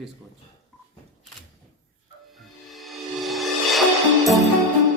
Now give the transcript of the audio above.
తీసుకోవచ్చు.